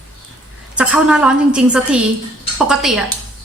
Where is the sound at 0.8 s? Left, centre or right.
Centre.